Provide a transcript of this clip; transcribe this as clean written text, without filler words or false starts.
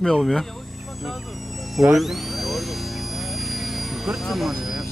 Yapmayalım ya. Yukarı tırmanıyor ya.